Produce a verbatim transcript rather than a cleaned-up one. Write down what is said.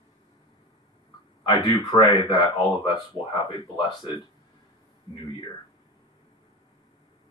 I do pray that all of us will have a blessed new year.